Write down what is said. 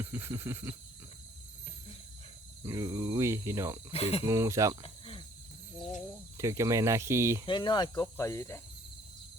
อุ้ย พี่น้อง ถืกงูซ้ำ โอ้ ถืกเจ้าแม่นาคี เห็นฮอยกบข่อยอยู่เด้